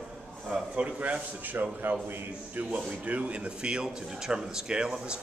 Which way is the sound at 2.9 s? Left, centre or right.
Right.